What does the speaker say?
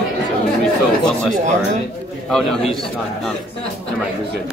So you refill one less card. Oh no, he's not. Never mind, you're good.